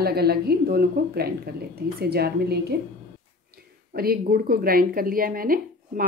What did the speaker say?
अलग अलग ही दोनों को ग्राइंड कर लेते हैं इसे जार में लेके। और ये गुड़ को ग्राइंड कर लिया है मैंने।